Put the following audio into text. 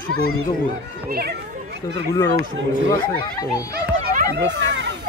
شکولو دا ګوره، دلته ګلونه راو شکولو. بس.